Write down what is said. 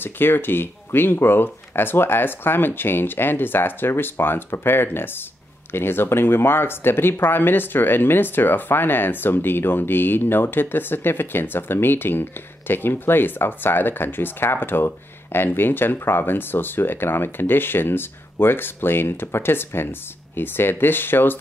Security, green growth, as well as climate change and disaster response preparedness. In his opening remarks, Deputy Prime Minister and Minister of Finance Somdy Duangdy noted the significance of the meeting taking place outside the country's capital, and Vientiane province socioeconomic conditions were explained to participants. He said this shows